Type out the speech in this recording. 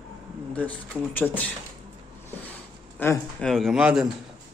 10,4. Evo ga Mladen.